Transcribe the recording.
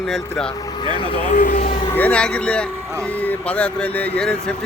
ಹೇಳ್ತೀರಾ? ಏನದು? ಏನೇ ಆಗಿರಲಿ, ಈ ಪಾದಯಾತ್ರೆಯಲ್ಲಿ ಏನೇನು ಸೇಫ್ಟಿ?